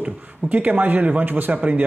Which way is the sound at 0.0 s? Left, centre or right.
Right.